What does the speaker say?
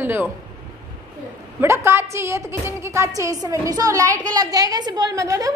रहे हो बेटा? काची, ये तो किचन की काची है, इसमें निशो लाइट के लग जाएगा, इसे बोल मत।